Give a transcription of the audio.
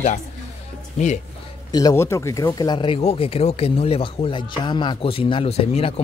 Mire, lo otro que creo que la regó, que creo que no le bajó la llama a cocinarlo. Se mira como